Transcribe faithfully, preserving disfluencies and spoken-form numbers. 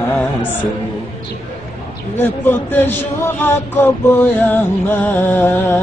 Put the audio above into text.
Sengo. Le porte jour akoboyanga.